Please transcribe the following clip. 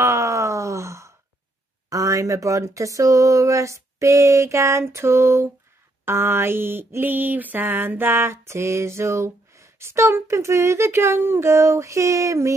I'm a brontosaurus, big and tall. I eat leaves and that is all. Stomping through the jungle, hear me.